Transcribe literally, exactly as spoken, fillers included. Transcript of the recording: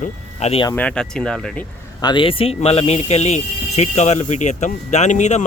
అది ఆ మ్యాట్ వచ్చింది ఆల్రెడీ. అది వేసి మళ్ళీ మీదకి వెళ్ళి సీట్ కవర్లు ఫిట్ చేస్తాం దాని మీద.